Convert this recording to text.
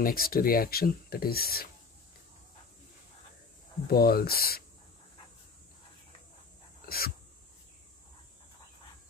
Next reaction, that is Balls.